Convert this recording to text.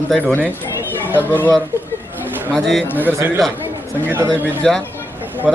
ताई ढोणे, त्याचबरोबर माजी नगरसेविका संगीताताई बिज्जा.